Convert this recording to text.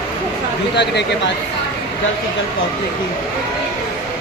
जूता गृह के पास जल्द से जल्द पहुंचने की।